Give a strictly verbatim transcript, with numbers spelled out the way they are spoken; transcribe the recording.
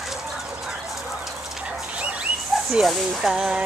Silly guy.